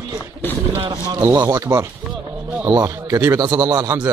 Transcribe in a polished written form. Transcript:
بسم الله الرحمن الرحيم. الله أكبر. الله، كتيبة أسد الله الحمزة.